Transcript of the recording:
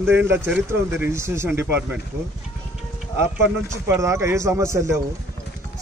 100 ఏళ్ళ చరిత్ర ఉంది రిజిస్ట్రేషన్ డిపార్ట్మెంట్కు. అప్పటి నుంచి ఇప్పటిదాకా ఏ సమస్యలు లేవు.